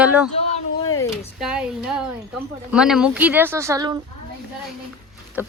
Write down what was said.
ચલો. જોવાનું હોય, સ્ટાઇલ નહીં, કમ્ફર્ટેબલ. મને મૂકી દેશો સલૂન? નહીં, જરાય નહીં. તો.